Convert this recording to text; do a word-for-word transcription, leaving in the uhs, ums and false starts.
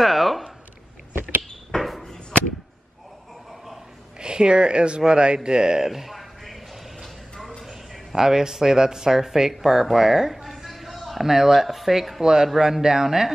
So, here is what I did. Obviously, that's our fake barbed wire. And I let fake blood run down it.